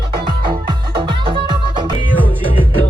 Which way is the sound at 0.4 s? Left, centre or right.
Centre.